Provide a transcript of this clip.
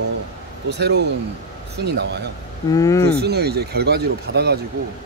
또 새로운 순이 나와요. 그 순을 이제 결과지로 받아가지고.